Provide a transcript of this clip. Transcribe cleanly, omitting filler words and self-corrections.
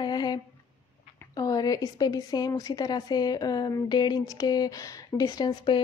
है और इस पे भी सेम उसी तरह से 1.5 इंच के डिस्टेंस पे।